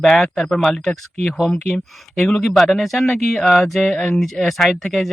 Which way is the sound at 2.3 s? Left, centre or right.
Centre.